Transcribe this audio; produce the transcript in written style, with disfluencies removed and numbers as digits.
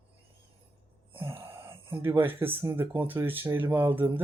Bir başkasını da kontrol için elime aldığımda.